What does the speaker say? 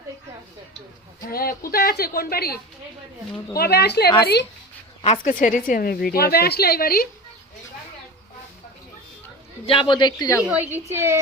হ্যাঁ, কোথায় আছে, কোন বাড়ি, কবে আসলে এ বাড়ি? আজকে ছেড়েছি আমি ভিডিও। কবে আসলে এই বাড়ি? যাবো, দেখতে যাবো। হয়ে গেছে।